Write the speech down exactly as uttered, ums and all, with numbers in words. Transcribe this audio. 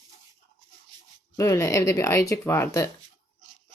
Böyle evde bir ayıcık vardı.